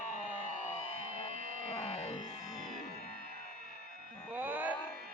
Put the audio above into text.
One.